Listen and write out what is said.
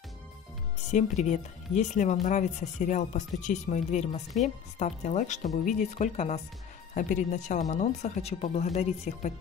Всем привет! Если вам нравится сериал «Постучись в мою дверь в Москве», ставьте лайк, чтобы увидеть, сколько нас. А перед началом анонса хочу поблагодарить всех.